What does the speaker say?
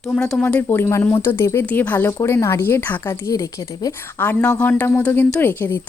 তোমরা তোমাদের পরিমাণ মতো দেবে, দিয়ে ভালো করে নাড়িয়ে ঢাকা দিয়ে রেখে দেবে। 8-9 ঘন্টা মতো কিন্তু রেখে দিতে।